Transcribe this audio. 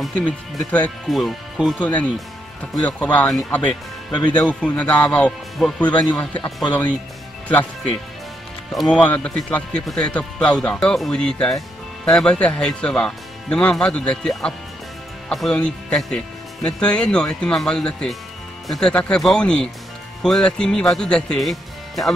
Musím myslíte, že to je cool. Cool to není. Takový chování, aby ve videu furt nadával kurvaný vlasy a podobný tlačky. To omlouvám na ty tlačky, protože je to pravda. To uvidíte, tak nebudete hejtovat. Kdo mám vadu dety a podobný keci. Mně to je jedno, jestli mám vadu dety. Mně to je také volný. Furt letí mi vadu dety, aby